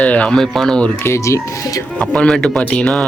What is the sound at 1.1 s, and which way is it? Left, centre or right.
Speech, left.